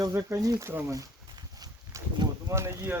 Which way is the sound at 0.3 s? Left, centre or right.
Right.